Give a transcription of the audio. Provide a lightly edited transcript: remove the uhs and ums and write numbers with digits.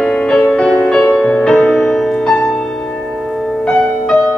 (no speech)